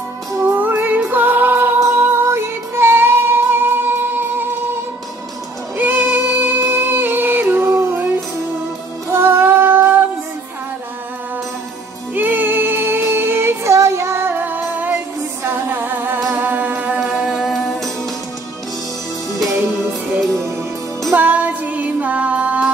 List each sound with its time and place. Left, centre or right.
0.5 s music: right
2.0 s music: right
5.8 s music: right
9.1 s female singing: right
12.1 s music: right
17.0 s music: centre
21.1 s music: right